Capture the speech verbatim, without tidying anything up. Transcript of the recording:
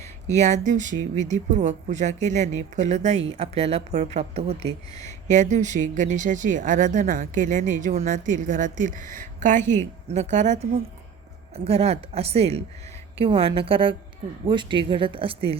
या दिवशी विधिपूर्वक पूजा केल्याने फलदायी आपल्याला फळ प्राप्त होते. या दिवशी गणेशाची आराधना केल्याने जीवनातील घरातील काही नकारात्मक घरात असेल किंवा नकारात्मक गोष्टी घडत असतील.